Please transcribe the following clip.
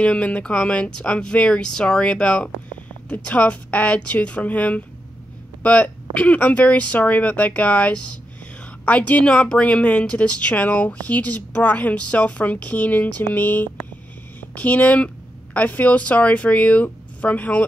Him in the comments. I'm very sorry about the tough attitude from him. But I'm very sorry about that, guys. I did not bring him into this channel. He just brought himself from Keenan to me. Keenan, I feel sorry for you from